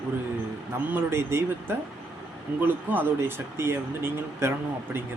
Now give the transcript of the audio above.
ஒரு நம்மளுடைய தெய்வத்தை உங்களுக்கும் அதோடைய சக்தியை வந்து நீங்களும் பெறணும் அப்படிங்கிற.